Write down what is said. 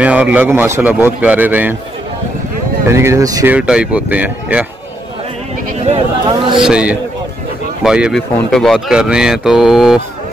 और लग माशाल्लाह बहुत प्यारे रहे हैं, यानी कि जैसे शेर टाइप होते हैं। या सही है भाई, अभी फ़ोन पे बात कर रहे हैं तो।